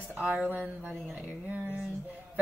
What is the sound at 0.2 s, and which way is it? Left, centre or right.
Speech, centre.